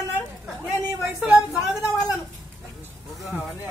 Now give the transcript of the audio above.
నేను ఈ వయసులో సాధిన వాళ్ళను.